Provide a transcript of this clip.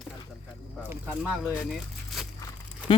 สำคัญมากเลยอันนี้